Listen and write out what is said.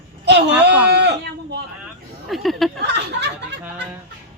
โอ้โห สวัสดีครับ